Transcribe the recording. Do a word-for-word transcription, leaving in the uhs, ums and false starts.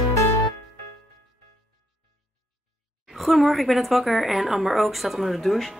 Goedemorgen, ik ben net wakker en Amber ook, staat onder de douche.